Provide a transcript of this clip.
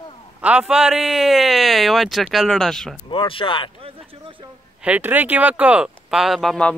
آفرین، یوه چکه لوړه شوه. ګوډ شاټ. هیټریک یې وکړو.